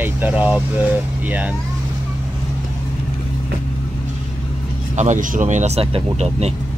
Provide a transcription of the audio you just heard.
Egy darab ilyen, hát meg is tudom én ezt nektek mutatni.